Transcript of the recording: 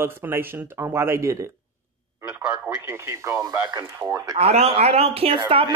Explanation on why they did it. Ms. Clark, we can keep going back and forth. I can't stop.